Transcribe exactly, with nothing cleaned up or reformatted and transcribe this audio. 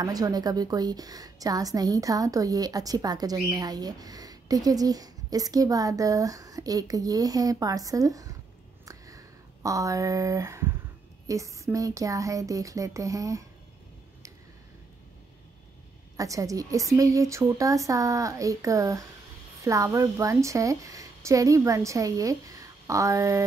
Damage होने का भी कोई चांस नहीं था, तो ये अच्छी पैकेजिंग में आई है। ठीक है जी। इसके बाद एक ये है पार्सल और इसमें क्या है देख लेते हैं। अच्छा जी, इसमें ये छोटा सा एक फ्लावर बंच है, चेरी बंच है ये, और।